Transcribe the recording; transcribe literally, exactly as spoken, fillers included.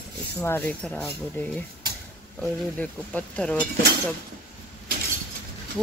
इस मारे खराब हो रही है। और ये देखो पत्थर वत्थर सब।